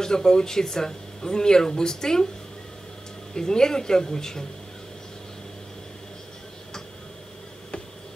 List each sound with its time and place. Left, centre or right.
0.0 s speech: centre
3.3 s speech: centre